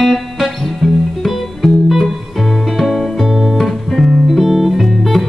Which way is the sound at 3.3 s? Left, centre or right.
Centre.